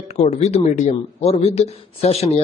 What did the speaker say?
Code with medium और with session.